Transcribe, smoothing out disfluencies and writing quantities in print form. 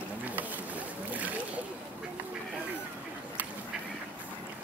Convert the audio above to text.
На минус.